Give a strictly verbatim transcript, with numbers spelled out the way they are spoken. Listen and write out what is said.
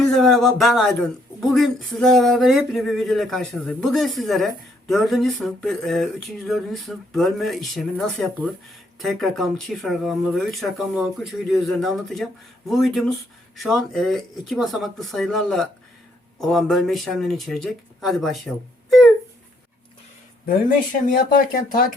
Hepinize merhaba, ben Aydın. Bugün sizlerle beraber yepyeni bir video ile karşınızdayım. Bugün sizlere dördüncü sınıf, üçüncü. dördüncü sınıf bölme işlemi nasıl yapılır? Tek rakamlı, çift rakamlı ve üç rakamlı olarak üç video üzerinde anlatacağım. Bu videomuz şu an e, iki basamaklı sayılarla olan bölme işlemlerini içerecek. Hadi başlayalım. Bölme işlemi yaparken takip